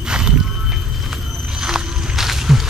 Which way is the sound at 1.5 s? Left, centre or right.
Centre.